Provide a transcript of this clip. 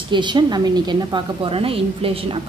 Education. நம்ம இன்றைக்கி என்ன பார்க்க போகிறோன்னா இன்ஃப்ளேஷன்.